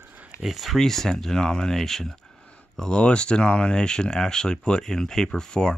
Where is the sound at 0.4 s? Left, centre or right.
Centre.